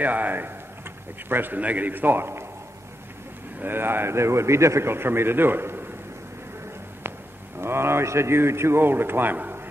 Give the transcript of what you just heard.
I expressed a negative thought that it would be difficult for me to do it. Oh, no, he said, you're too old to climb it.